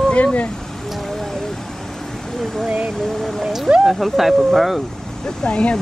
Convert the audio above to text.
Isn't it? That's some type of bird. This thing here.